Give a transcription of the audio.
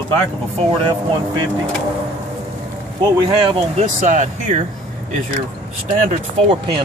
The back of a Ford F-150. What we have on this side here is your standard 4-pin.